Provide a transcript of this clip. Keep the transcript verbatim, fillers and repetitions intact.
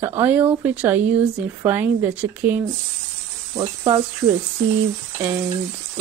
The oil which I used in frying the chicken was passed through a sieve and.